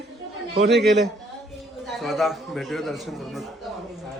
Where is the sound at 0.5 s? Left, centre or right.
Right.